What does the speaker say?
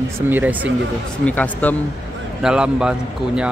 Semi racing gitu, semi custom dalam bangkunya.